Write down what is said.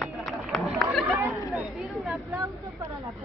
También pido un aplauso para la